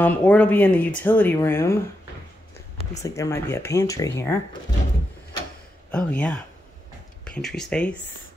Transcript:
Or it'll be in the utility room. Looks like there might be a pantry here. Oh yeah, pantry space.